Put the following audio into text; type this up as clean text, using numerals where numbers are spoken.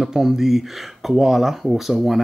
Upon the Koala, also 1